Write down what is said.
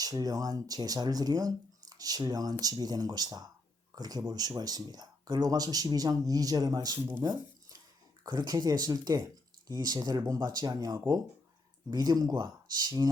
신령한 제사를 드리는 신령한 집이 되는 것이다. 그렇게 볼 수가 있습니다. 그 로마서 12장 2절의 말씀 보면 그렇게 됐을 때 이 세대를 본받지 아니하고 믿음과 신앙.